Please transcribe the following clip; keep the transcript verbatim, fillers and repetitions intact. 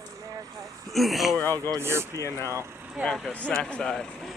America. Oh, we're all going European now. Yeah. America, snack side.